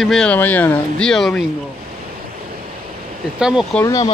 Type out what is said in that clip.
Y media de la mañana, día domingo. Estamos con una